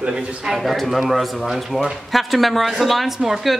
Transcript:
I got to memorize the lines more. Have to memorize the lines more. Good.